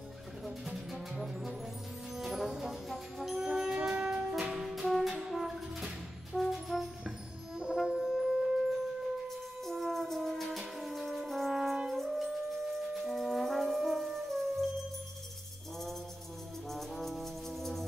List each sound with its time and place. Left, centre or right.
0.5 s music: centre
2.1 s brass instrument: centre
2.9 s music: centre
3.3 s music: centre
6.3 s music: centre
7.1 s brass instrument: centre
9.7 s music: centre
10.8 s french horn: centre
11.9 s brass instrument: centre
16.6 s music: centre